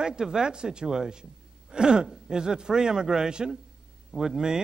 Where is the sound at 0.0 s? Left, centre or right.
Centre.